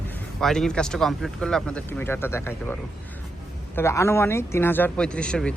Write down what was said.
ওয়ারিংয়ের কাজটা কমপ্লিট করলে আপনাদেরকে মিটারটা দেখাইতে পারবো। তবে আনুমানিক 3000-3500-র ভিতরে।